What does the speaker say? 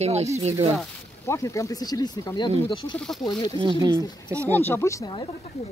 Да, листик, да. Пахнет прям тысячелистником. Я думаю, да что ж это такое? Нет, тысячелистник. Ну, он же обычный, а это вот такой.